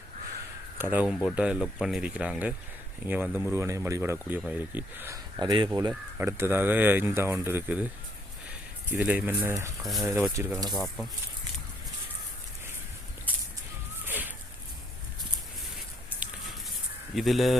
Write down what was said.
கதவும் போட்டு அதை லொக் பண்ணியிருக்கிறாங்க. இங்கே வந்து முருகனையும் வழிபடக்கூடிய மாதிரி இருக்கு. அதே போல் அடுத்ததாக இந்த ஒன்று இருக்குது. இதில் என்ன இதை வச்சுருக்காங்கன்னு பார்ப்போம். இதில்.